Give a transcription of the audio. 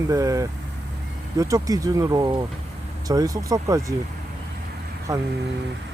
근데 이쪽 기준으로 저희 숙소까지 한